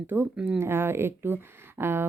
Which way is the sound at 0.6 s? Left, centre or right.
Right.